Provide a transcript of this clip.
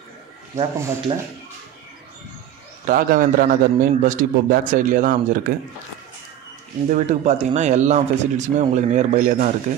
வேப்பம்பட்டில் Raghavendra Nagar main bus depot back சைட்லேயே தான் அமைஞ்சிருக்கு. இந்த வீட்டுக்கு பார்த்தீங்கன்னா எல்லா ஃபெசிலிட்டிஸுமே உங்களுக்கு நியர்பைலே தான் இருக்குது.